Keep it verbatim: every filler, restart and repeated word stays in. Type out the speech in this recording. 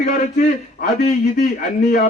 గారు వచ్చి అది ఇది అన్ని.